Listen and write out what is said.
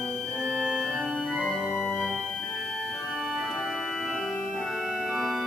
(no speech)